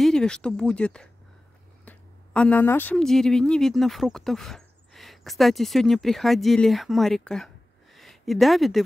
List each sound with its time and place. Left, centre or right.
0.0 s speech: centre